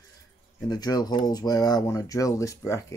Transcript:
in the drill holes where I want to drill this bracket.